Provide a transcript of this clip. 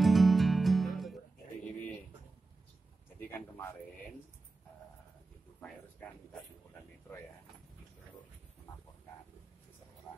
Jadi gini, jadi kan kemarin Ibu Fairuz kan datang Polda Metro ya, itu melaporkan seseorang.